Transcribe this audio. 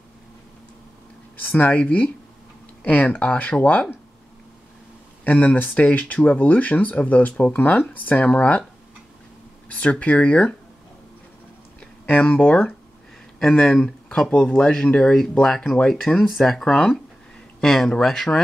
Snivy, and Oshawott. And then the Stage 2 evolutions of those Pokemon, Samurott, Serperior, Emboar, and then a couple of legendary black and white tins, Zekrom and Reshiram.